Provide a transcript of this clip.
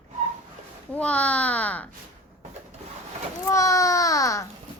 우와. 우와.